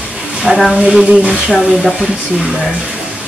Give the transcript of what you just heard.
Parang nililinis siya with the concealer.